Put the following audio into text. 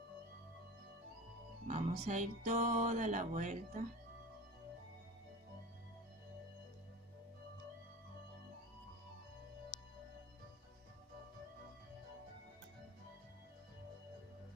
Vamos a ir toda la vuelta.